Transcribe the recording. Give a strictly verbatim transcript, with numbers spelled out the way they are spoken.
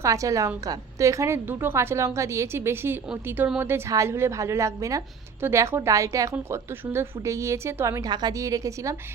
কাঁচা লঙ্কা। তো এখানে দুটো কাঁচা লঙ্কা দিয়েছি, বেশি তিতোর মধ্যে ঝাল হলে ভালো লাগবে না। তো দেখো ডালটা এখন কত সুন্দর ফুটে গিয়েছে। তো আমি ঢাকা দিয়ে রেখেছিলাম।